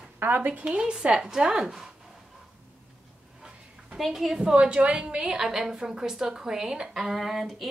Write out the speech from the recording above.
Our bikini set done. Thank you for joining me. I'm Emma from Crystal Queen, and